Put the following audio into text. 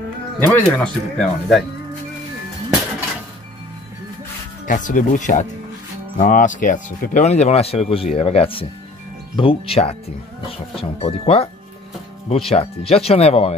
Andiamo a vedere i nostri peperoni, dai. Cazzo, li bruciati. No, scherzo, i peperoni devono essere così, ragazzi. Bruciati. Adesso facciamo un po' di qua. Bruciati. Già c'è un errore.